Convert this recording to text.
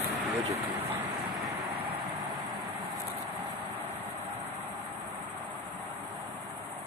Jedzie, kurwa.